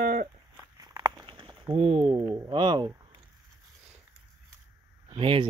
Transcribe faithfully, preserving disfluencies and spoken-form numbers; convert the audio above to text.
Oh, wow. Amazing.